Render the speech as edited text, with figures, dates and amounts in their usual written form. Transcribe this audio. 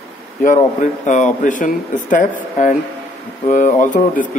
your operation steps and also display.